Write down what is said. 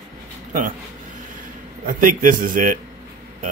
Huh. I think this is it.